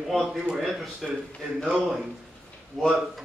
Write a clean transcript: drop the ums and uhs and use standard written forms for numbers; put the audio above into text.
They were interested in knowing what